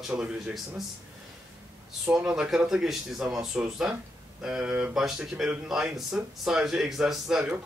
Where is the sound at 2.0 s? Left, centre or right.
Centre.